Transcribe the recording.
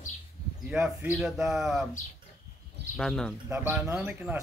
E a filha da banana. Da banana que nasceu.